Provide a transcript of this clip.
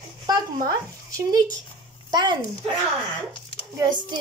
Bakma. Şimdi ben göstereyim.